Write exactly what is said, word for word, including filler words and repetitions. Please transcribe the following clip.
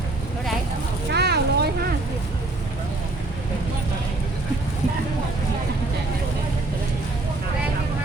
เท่าไหร่ เก้าร้อยห้าสิบ